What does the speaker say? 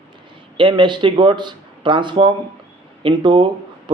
Amastigotes transform into.